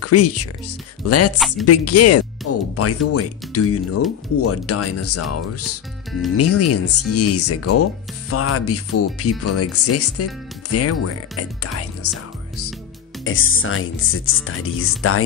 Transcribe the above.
Creatures. Let's begin! Oh, by the way, do you know who are dinosaurs? Millions years ago, far before people existed, there were a dinosaurs. A science that studies